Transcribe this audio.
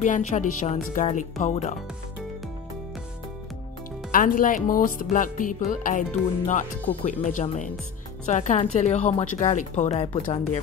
Caribbean Traditions garlic powder. And like most black people, I do not cook with measurements, so I can't tell you how much garlic powder I put on there.